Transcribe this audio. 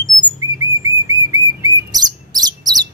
(no speech)